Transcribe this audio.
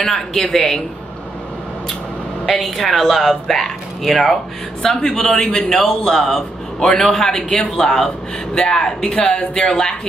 Not giving any kind of love back, you know? Some people don't even know love or know how to give love, that because they're lacking.